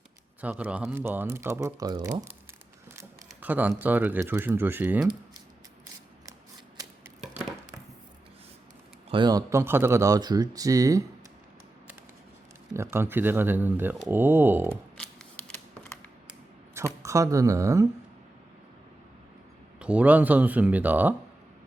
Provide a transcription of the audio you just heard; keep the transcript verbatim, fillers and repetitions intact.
자, 그럼 한번 까볼까요? 카드 안 자르게 조심조심. 과연 어떤 카드가 나와줄지 약간 기대가 되는데, 오, 첫 카드는 도란 선수입니다.